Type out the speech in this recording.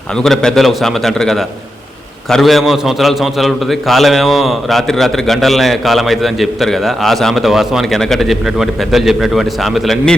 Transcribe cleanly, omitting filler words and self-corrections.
అందుకనే పెద్దలు ఒక సామెత అంటారు కదా, కరువేమో సంవత్సరాలు సంవత్సరాలు ఉంటుంది, కాలమేమో రాత్రి రాత్రి గంటలనే కాలం అవుతుంది అని చెప్తారు కదా. ఆ సామెత వాస్తవానికి వెనకట చెప్పినటువంటి పెద్దలు చెప్పినటువంటి సామెతలన్నీ.